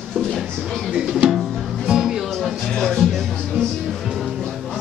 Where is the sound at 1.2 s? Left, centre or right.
Centre.